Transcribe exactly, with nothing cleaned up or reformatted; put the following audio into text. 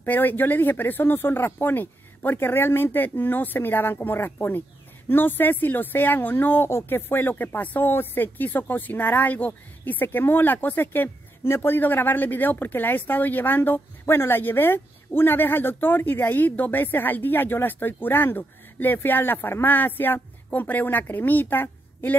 Pero yo le dije, pero esos no son raspones, porque realmente no se miraban como raspones. No sé si lo sean o no, o qué fue lo que pasó, se quiso cocinar algo y se quemó. La cosa es que no he podido grabarle video porque la he estado llevando, bueno, la llevé una vez al doctor y de ahí dos veces al día yo la estoy curando. Le fui a la farmacia, compré una cremita y le